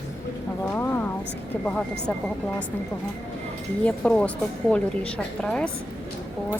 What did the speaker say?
Вау, скільки багато всякого класненького. Є просто в кольорі шартрез. Ось.